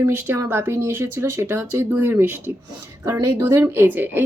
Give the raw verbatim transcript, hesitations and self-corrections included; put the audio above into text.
মিষ্টি আমার বাপি নিয়ে এসেছিলো, সেটা হচ্ছে এই দুধের মিষ্টি। কারণ এই দুধের এই যে এই।